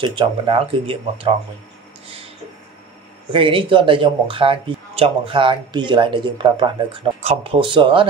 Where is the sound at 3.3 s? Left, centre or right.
Right.